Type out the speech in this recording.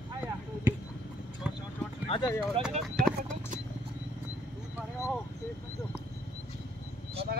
आजा।